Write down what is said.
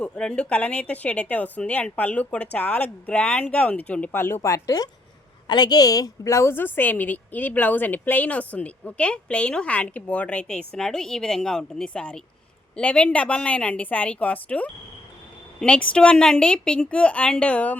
రెండు కలనేత షేడ్ అయితే వస్తుంది. అండ్ పళ్ళు కూడా చాలా గ్రాండ్గా ఉంది చూడండి పళ్ళు పార్ట్. అలాగే బ్లౌజు సేమ్ ఇది బ్లౌజ్ అండి, ప్లెయిన్ వస్తుంది. ఓకే, ప్లెయిన్ హ్యాండ్కి బోర్డర్ అయితే ఇస్తున్నాడు. ఈ విధంగా ఉంటుంది శారీ. 1199 అండి శారీ cost. Next one అండి, పింక్ అండ్.